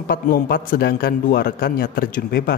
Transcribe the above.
Sempat melompat, sedangkan dua rekannya terjun bebas.